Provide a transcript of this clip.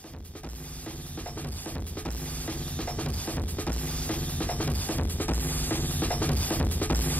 (no speech)